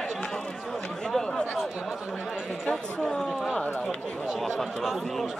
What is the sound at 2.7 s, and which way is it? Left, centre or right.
Speech, centre.